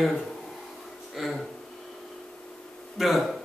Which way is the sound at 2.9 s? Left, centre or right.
Centre.